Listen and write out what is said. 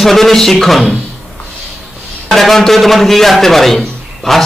সদনী শিক্ষণ। ব্যাকরণ থেকে তোমাদের কি আসতে পারে?